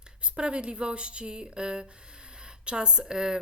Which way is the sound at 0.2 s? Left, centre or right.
Right.